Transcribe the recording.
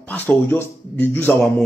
Pastor will just dey use our money.